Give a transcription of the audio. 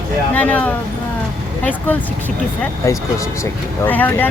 ನಾನು ಹೈಸ್ಕೂಲ್ ಶಿಕ್ಷಕಿ sir. High school ಶಿಕ್ಷಕಿ. I have done.